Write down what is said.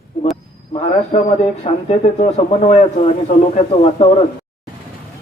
महाराष्ट्रामध्ये एक शांततेचं, समन्वयाचं आणि सलोख्याचं वातावरण.